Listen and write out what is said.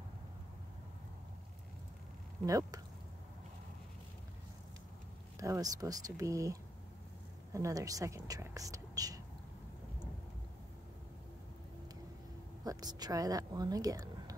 Nope. That was supposed to be another second track stitch. Let's try that one again.